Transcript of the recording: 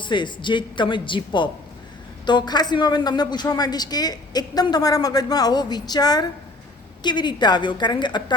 Process જે તમે જીપઅપ, તો ખાસ નીમાબેન, તમને પૂછવા માંગીશ કે એકદમ તમારા મગજમાં આવો વિચાર કેવી રીતે આવ્યો? કારણ કે અત્યારે